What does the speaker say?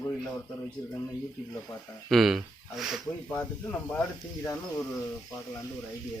கோயிலில் ஒருத்தர் வச்சுருக்காங்கன்னு யூடியூப்பில் பார்த்தேன். அவர்கிட்ட போய் பார்த்துட்டு நம்ம ஆடு திங்கிறான்னு ஒரு பார்க்கலான்னு ஒரு ஐடியா.